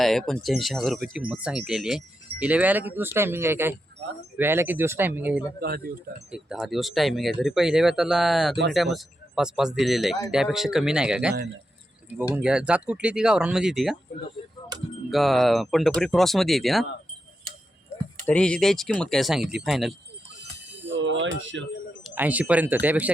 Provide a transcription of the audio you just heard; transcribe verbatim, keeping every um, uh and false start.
आहे पंच्याऐंशी हजार रुपये किंमत सांगितलेली आहे. हिला व्यायला किती दिवस टायमिंग आहे काय? व्यायला किती दिवस टायमिंग आहे हिला? दहा दिवस. एक दहा दिवस टायमिंग आहे. जरी पहिल्या वेताला दोन्ही टायमच पाच पाच दिलेलं आहे, त्यापेक्षा कमी नाही का काय? तुम्ही बघून घ्या. जात कुठली ती? गावरानमध्ये येते का? गा पंढरपुरी क्रॉसमध्ये येते ना? तरी हिची द्यायची किंमत काय सांगितली फायनल? ऐंशी. ऐंशीपर्यंत, त्यापेक्षा.